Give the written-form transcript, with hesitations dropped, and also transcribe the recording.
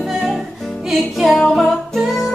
E que é uma pena.